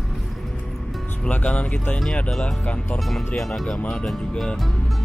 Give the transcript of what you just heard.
Sebelah kanan kita ini adalah kantor Kementerian Agama dan juga.